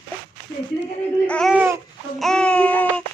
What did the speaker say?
এখানে কেন এগুলো নিয়ে সব উপরে নিয়ে।